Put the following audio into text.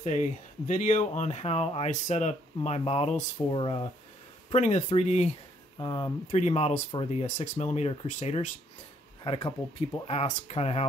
A video on how I set up my models for printing the 3D models for the 6mm Crusaders. Had a couple people ask kind of